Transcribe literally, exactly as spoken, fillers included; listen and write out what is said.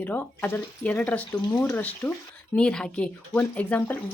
ಅದರ ಎರಡರಷ್ಟು ಮೂರರಷ್ಟು ನೀರು ಹಾಕಿ. ಒಂದು ಎಕ್ಸಾಂಪಲ್.